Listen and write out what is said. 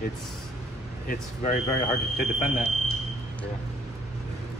It's very, very hard to defend that. Yeah.